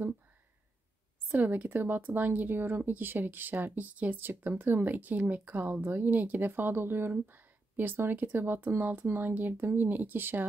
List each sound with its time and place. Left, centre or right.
1.3 s speech: right